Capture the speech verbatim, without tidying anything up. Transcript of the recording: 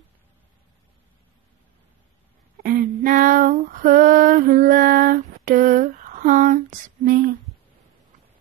And now her laughter haunts me.